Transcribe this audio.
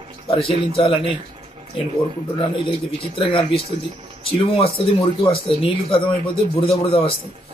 పరిశీలించాలని నేను కోరుకుంటున్నాను. ఇదైతే విచిత్రంగా అనిపిస్తుంది. చిలుము వస్తుంది, మురికి వస్తుంది, నీళ్లు కథమైపోతే బురద బురద వస్తుంది.